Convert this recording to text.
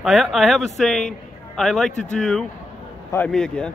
I have a saying I like to do. Hi, me again.